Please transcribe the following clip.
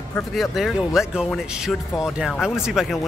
Perfectly up there, it'll let go and it should fall down. I want to see if I can win.